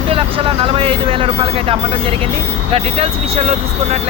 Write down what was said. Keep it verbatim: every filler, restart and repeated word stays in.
రెండు లక్షల నలభై ఐదు వేల రూపాయలకైతే అమ్మటం జరిగింది. ఇక డీటెయిల్స్ విషయంలో చూసుకున్నట్లయితే.